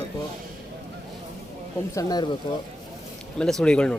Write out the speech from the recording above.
ಕೊಂಬು ಸಣ್ಣ ಇರಬೇಕು. ಆಮೇಲೆ ಸುಳಿಗಳು ನೋಡಿ.